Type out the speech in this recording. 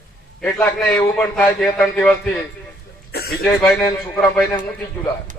કેટલાકને એવું પણ થાય 2-3 દિવસથી વિજયભાઈને સુખરામભાઈને હું થઈ ગયું.